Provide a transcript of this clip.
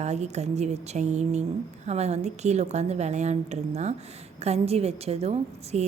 ராகி கஞ்சி வச்சேன் ஈவினிங். அவன் வந்து கீழே உட்காந்து விளையாண்டுட்டு இருந்தான். கஞ்சி வச்சதும் சரி.